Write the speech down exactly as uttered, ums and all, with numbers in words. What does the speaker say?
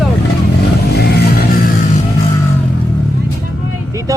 Dito.